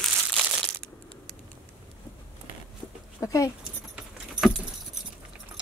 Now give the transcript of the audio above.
Okay.